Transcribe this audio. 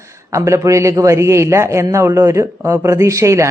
അമ്പലപ്പുഴയിലേക്ക് വരികയില്ല എന്നുള്ള ഒരു പ്രതീക്ഷയിലാണ്.